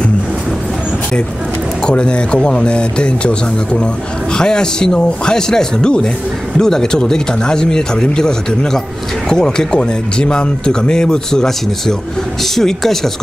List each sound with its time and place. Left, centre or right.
1.9 s speech: left
12.5 s speech: centre